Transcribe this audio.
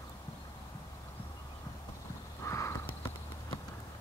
(no speech)